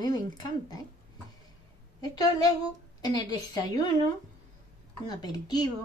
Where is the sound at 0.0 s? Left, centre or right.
Centre.